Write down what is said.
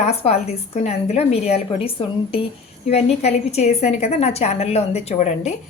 Glass పాలు తీసుకుని అందులో మిరియాల పొడి, శొంఠి ఇవన్నీ కలిపి చేశాను కదా, నా ఛానల్లో ఉంది చూడండి.